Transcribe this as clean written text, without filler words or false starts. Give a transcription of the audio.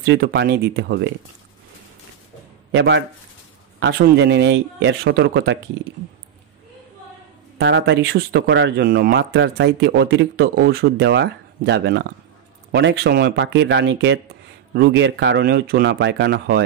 মিশ্রিত পানি দিতে হবে। এবার আসুন জেনে নেই এর সতর্কতা কী। তাড়াতাড়ি সুস্থ করার জন্য মাত্রার চাইতে অতিরিক্ত ঔষধ দেওয়া যাবে না। অনেক সময় পাখির রানীক্ষেত রোগের কারণেও চুনা পায়খানা হয়।